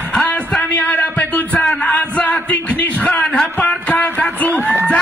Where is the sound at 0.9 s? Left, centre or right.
Left.